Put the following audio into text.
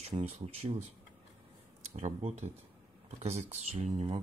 Ничего не случилось. Работает. Показать, к сожалению, не могу.